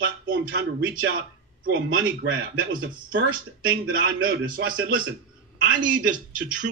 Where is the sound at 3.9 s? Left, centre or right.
Right.